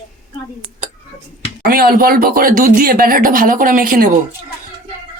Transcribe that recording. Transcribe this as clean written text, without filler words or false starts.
আমি অল্প অল্প করে দুধ দিয়ে ব্যাটারটা ভালো করে মেখে নেব।